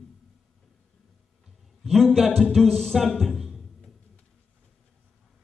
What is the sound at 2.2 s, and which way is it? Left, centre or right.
Music, centre.